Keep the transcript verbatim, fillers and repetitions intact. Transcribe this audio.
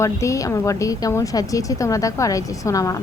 বড়দি, আমার বড়দিকে কেমন সাজিয়েছি তোমরা দেখো। আর এই যে সোনামা।